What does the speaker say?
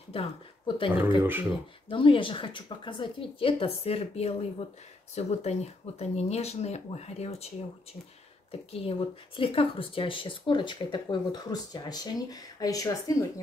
Да, вот они какие. Рвешь Его. Да, ну я же хочу показать. Видите, это сыр белый. Вот все, вот они нежные. Ой, горячие очень. Такие вот, слегка хрустящие, с корочкой такой вот хрустящие они. А еще остынуть.